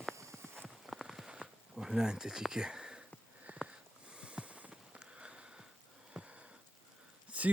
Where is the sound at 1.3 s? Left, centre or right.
Centre.